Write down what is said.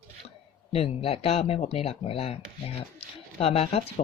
1 และ 9 ไม่พบในหลักหน่วยล่างนะครับ ต่อมาครับ